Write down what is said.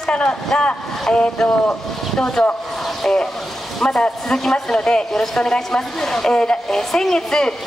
したのが、どうぞ、まだ続きますのでよろしくお願いします。先月。